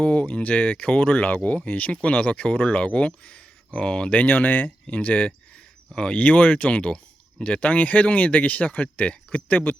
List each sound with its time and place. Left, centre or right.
0.0 s speech: left
4.1 s speech: left
5.9 s speech: centre
6.1 s speech: left